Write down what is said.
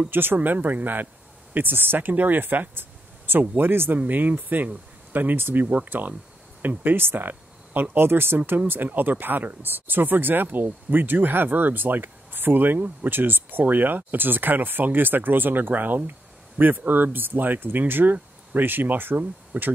Just remembering that it's a secondary effect. So what is the main thing that needs to be worked on? And base that on other symptoms and other patterns. So for example, we do have herbs like Fuling, which is Poria, which is a kind of fungus that grows underground. We have herbs like Lingzhi, reishi mushroom, which are